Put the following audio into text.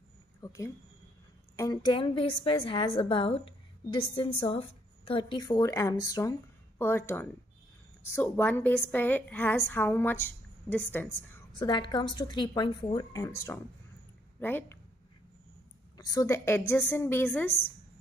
Okay, and 10 base pairs has about distance of 34 angstrom per turn. So one base pair has how much distance? So that comes to 3.4 angstrom, right? So the adjacent bases